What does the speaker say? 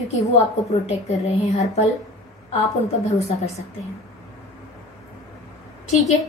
क्योंकि वो आपको प्रोटेक्ट कर रहे हैं हर पल, आप उन पर भरोसा कर सकते हैं। ठीक है।